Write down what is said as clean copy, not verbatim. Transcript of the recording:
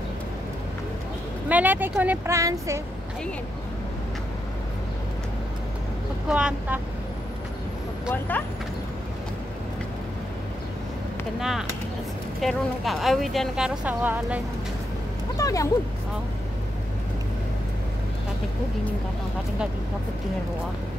Melete ko ni Francis. Ingin. Pagkuanta. Pagkuanta? Kena. Pero nang ka, awidan karo sa walay. Katawan niya mun. Oh. Kati ko, di nin katawan, kati ka di ka pagkiro, ah.